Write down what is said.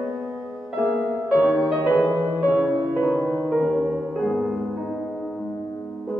(no speech)